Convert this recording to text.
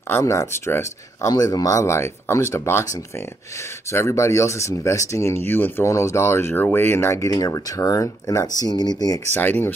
I'm not stressed. I'm living my life. I'm just a boxing fan. So everybody else is investing in you and throwing those dollars your way and not getting a return and not seeing anything exciting or